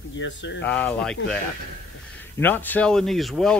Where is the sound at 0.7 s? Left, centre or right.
Centre.